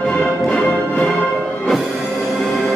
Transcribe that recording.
(no speech)